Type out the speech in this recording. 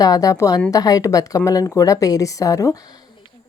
దాదాపు అంత హైట్ బతుకమ్మలను కూడా పేరిస్తారు.